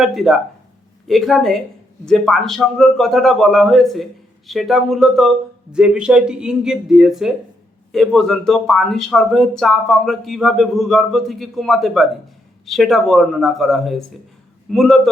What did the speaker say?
শিক্ষার্থীরা, এখানে যে পানি সংগ্রহের কথাটা বলা হয়েছে সেটা মূলত যে বিষয়টি ইঙ্গিত দিয়েছে, এ পর্যন্ত পানি সরবরাহের চাপ আমরা কিভাবে ভূগর্ভ থেকে কমাতে পারি সেটা বর্ণনা করা হয়েছে। মূলত।